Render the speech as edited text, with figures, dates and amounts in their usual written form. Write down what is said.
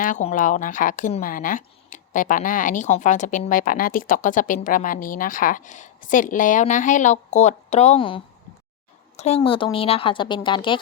น้าของเรานะคะขึ้นมานะ ใบปะหน้า อันนี้ของฟังจะเป็นใบปะหน้า TikTok ก็จะเป็นประมาณนี้นะคะ เสร็จแล้วนะให้เรากดตรง เครื่องมือตรงนี้นะคะ จะเป็นการแก้